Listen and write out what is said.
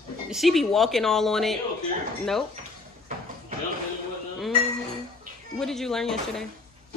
She be walking all on it. Nope. Mm-hmm. What did you learn yesterday?